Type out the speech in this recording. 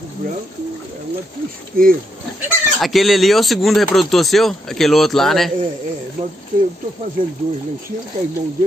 O branco é uma tristeza. Aquele ali é o segundo reprodutor seu? Aquele outro lá, né? É, mas eu estou fazendo dois lá em cima, que é irmão dele.